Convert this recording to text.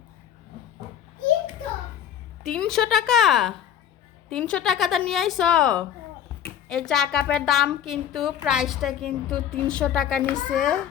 300 টাকা। 300 টাকাটা নিয়ে আইস। এই চা কাপের দাম কিন্তু, প্রাইসটা কিন্তু 300 টাকা নিছে।